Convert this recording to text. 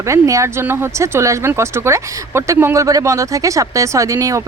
নেওয়ার জন্য হচ্ছে চলে আসবেন কষ্ট করে। প্রত্যেক মঙ্গলবারে বন্ধ থাকে, সপ্তাহে 6 দিনই।